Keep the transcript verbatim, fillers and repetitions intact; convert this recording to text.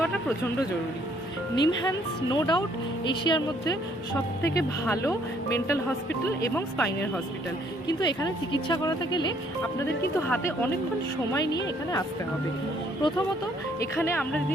দেওয়াটা প্রচণ্ড জরুরি। নিমহ্যান্স নো ডাউট এশিয়ার মধ্যে সবথেকে ভালো মেন্টাল হসপিটাল এবং স্পাইনের হসপিটাল, কিন্তু এখানে চিকিৎসা করাতে গেলে আপনাদের কিন্তু হাতে অনেকক্ষণ সময় নিয়ে এখানে আসতে হবে। প্রথমত এখানে আমরা যদি